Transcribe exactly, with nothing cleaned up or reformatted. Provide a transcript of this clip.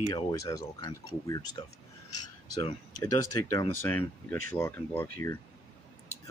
He always has all kinds of cool, weird stuff. So it does take down the same. You got your locking block here.